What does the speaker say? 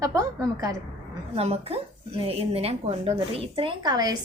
അപ്പോൾ നമുക്ക് ഇന്ന് ഞാൻ കൊണ്ടുവന്നിട്ട് ഇത്രയും കളേഴ്സ്.